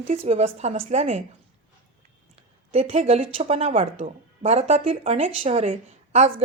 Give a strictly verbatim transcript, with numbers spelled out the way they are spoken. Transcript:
कोणतीच व्यवस्था नसल्याने तेथे गलिच्छपणा वाढतो. भारतातील अनेक शहरे आज.